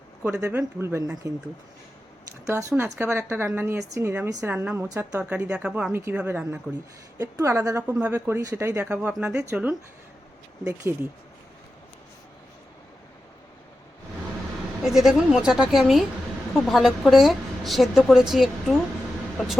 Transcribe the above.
করে দেবেন, ভুলবেন না কিন্তু। তো আসুন, আজকে আবার একটা রান্না নিয়ে এসেছি, নিরামিষ রান্না, মোচার তরকারি দেখাবো আমি কিভাবে রান্না করি। একটু আলাদা রকমভাবে করি, সেটাই দেখাবো আপনাদের। চলুন দেখিয়ে দিই। এই যে দেখুন, মোচাটাকে আমি খুব ভালো করে সেদ্ধ করেছি, একটু।